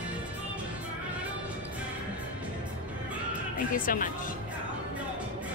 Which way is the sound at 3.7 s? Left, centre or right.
Left.